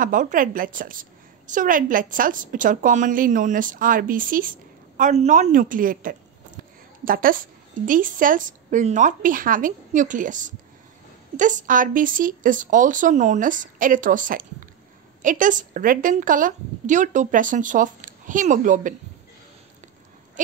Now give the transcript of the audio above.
About red blood cells. So red blood cells, which are commonly known as RBCs, are non-nucleated. That is, these cells will not be having nucleus. This RBC is also known as erythrocyte. It is red in color due to presence of hemoglobin.